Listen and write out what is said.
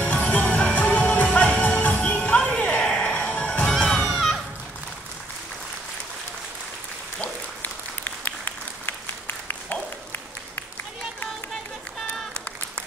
よさこい踊り隊、光へ。ありがとうございました。